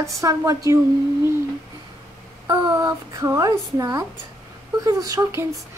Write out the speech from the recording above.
That's not what you mean. Oh, of course not. Look at those Shopkins.